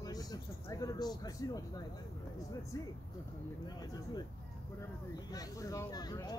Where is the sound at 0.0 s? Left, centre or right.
Centre.